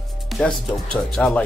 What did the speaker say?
That's a dope touch. I like.